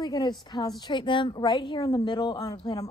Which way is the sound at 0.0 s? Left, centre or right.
Centre.